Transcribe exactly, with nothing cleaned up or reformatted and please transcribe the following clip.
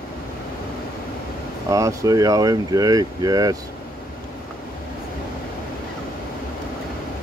R C O M G, yes.